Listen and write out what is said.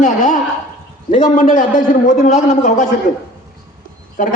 ನಿಗಮ ಮಂಡಳಿ ಅಧ್ಯಕ್ಷರು ಮೋದಿ ನೋಡಾಕ ನಮ್ಗೆ ಅವಕಾಶ ಇರ್ತದೆ. ಸರ್ಕಾರ.